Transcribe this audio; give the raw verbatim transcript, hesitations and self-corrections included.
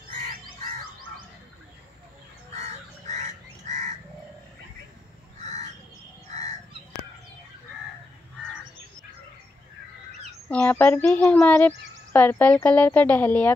यहाँ पर भी है हमारे पर्पल कलर का डहलिया।